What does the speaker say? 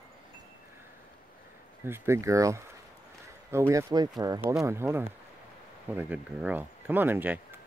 There's big girl. Oh, we have to wait for her. Hold on, hold on. What a good girl. Come on, MJ.